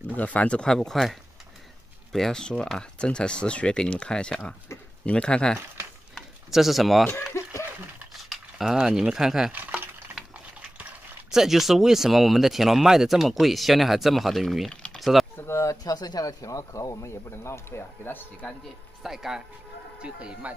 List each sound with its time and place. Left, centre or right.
0.1 s speech: centre
2.1 s speech: centre
6.5 s speech: centre
8.1 s speech: centre
9.5 s a sound: right
11.2 s speech: centre
14.7 s typing: centre
15.0 s typing: centre
15.3 s speech: left
18.4 s speech: centre
19.0 s speech: centre